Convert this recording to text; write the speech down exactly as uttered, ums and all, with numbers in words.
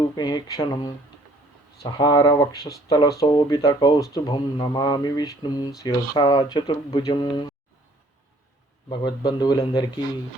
మేక్షణం సహారవక్షస్థలశోభితకౌస్తుభం నమామి విష్ణుం శిరసా చతుర్భుజం. భగవద్బంధువులందరికీ.